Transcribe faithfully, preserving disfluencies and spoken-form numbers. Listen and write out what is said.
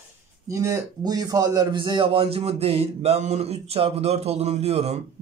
Yine bu ifadeler bize yabancı mı? Değil. Ben bunu üç çarpı dört olduğunu biliyorum.